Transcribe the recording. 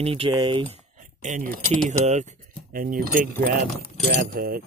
J and your T-hook and your big grab hook.